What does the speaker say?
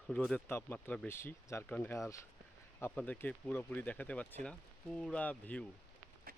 রোদের তাপমাত্রা বেশি, যার কারণে আর আপনাদেরকে পুরোপুরি দেখাতে পারছি না পুরা ভিউ।